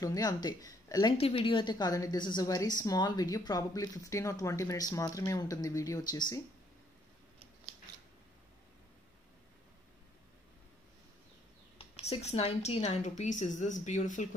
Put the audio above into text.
ఉంది అంతే. Length video అయితే కాదండి. This is a very small video, probably 15 or 20 minutes మాత్రమే ఉంటుంది వీడియో వచ్చేసి. 699 rupees is this beautiful.